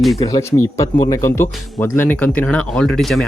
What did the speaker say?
ಇಲ್ಲಿ ಗೃಹಲಕ್ಷ್ಮಿ 23ನೇ ಕಂತು, ಮೊದಲನೇ ಕಂತಿನ ಹಣ ಆಲ್ರೆಡಿ ಜಮೆ.